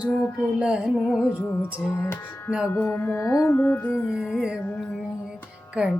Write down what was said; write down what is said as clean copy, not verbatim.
చూపులను చూచే నగుమోము దేవుని.